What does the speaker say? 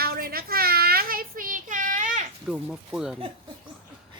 เอาเลยนะคะ ให้ฟรีค่ะ ดูมะเฟือง